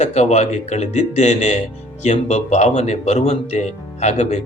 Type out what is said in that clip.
ಸಾರ್ಥಕವಾಗಿ ಕಳೆದಿದ್ದೇನೆ ಎಂಬ ಭಾವನೆ ಬರುವಂತೆ ಆಗಬೇಕು.